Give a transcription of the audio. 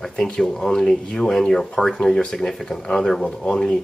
I think you and your partner, your significant other, will only